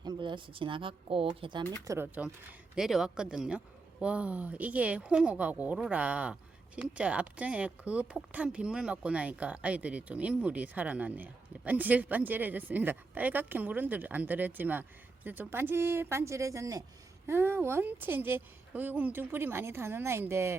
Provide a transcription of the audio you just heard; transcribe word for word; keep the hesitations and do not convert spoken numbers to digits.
앰뷸런스 지나갔고 계단 밑으로 좀 내려왔거든요. 와, 이게 홍옥하고 오로라 진짜 앞전에 그 폭탄 빗물 맞고 나니까 아이들이 좀 인물이 살아났네요. 반질반질해졌습니다. 빨갛게 물은 안 들었지만 좀 반질반질해졌네. 어, 원체 이제 여기 공중불이 많이 다는 아이인데.